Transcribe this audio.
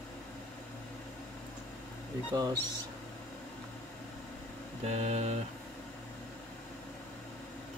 Because the